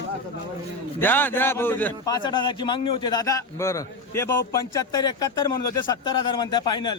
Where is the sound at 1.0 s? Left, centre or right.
Centre.